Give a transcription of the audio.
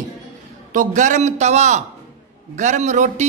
तो गर्म तवा, गर्म रोटी।